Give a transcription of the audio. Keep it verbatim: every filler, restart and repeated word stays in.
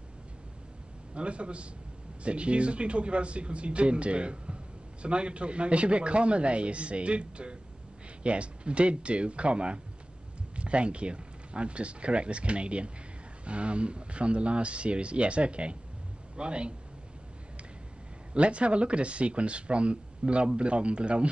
Now let's have a... S- see, That you he's just been talking about a sequence he didn't did do. do. So now you're talking. Now There should be a comma there, you see. Did do. Yes, did do, comma. Thank you. I'll just correct this Canadian. Um, from the last series. Yes, okay. Running. Let's have a look at a sequence from blah, blah, blah.